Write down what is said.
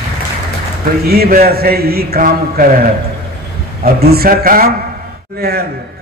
तो ई वजह से ई काम करे है। और दूसरा काम।